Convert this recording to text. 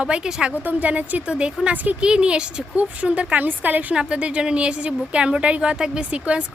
সবাইকে স্বাগতম জানাচ্ছি। তো দেখুন আজকে কি নিয়ে এসেছি, খুব সুন্দর কামিজ কালেকশন আপনাদের জন্য নিয়ে এসেছি। বুকে এমব্রয়ডারি করা থাকবে, সিকোয়েন্স।